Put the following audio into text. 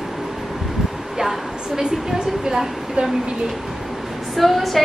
Ya, so basically macam tu lah kita orang bilik. So secara